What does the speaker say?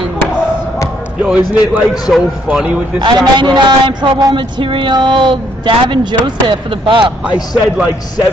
Yo, isn't it like so funny with this guy, 99 Pro Bowl material, Davin Joseph for the Bucs. I said like 7.